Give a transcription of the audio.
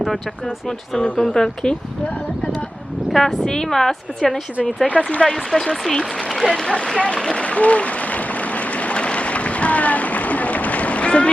Do jacuzzi. Włączyć sobie bąbelki. Cassie ma specjalne siedzenie tutaj. Cassie, is that your special seat?